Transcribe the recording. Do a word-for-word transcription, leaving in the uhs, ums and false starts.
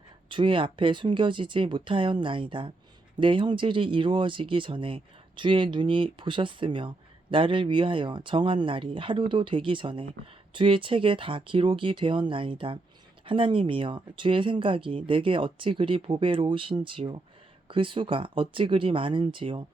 주의 앞에 숨겨지지 못하였나이다. 내 형질이 이루어지기 전에 주의 눈이 보셨으며 나를 위하여 정한 날이 하루도 되기 전에 주의 책에 다 기록이 되었나이다. 하나님이여, 주의 생각이 내게 어찌 그리 보배로우신지요. 그 수가 어찌 그리 많은지요.